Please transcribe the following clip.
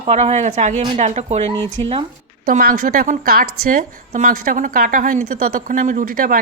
করা হয়ে গেছে, আগে আমি ডালটা করে নিয়েছিলাম। তো মাংসটা এখন কাটছে, তো মাংসটা এখনও কাটা হয়নি, তো ততক্ষণ আমি রুটিটা।